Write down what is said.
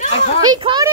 He caught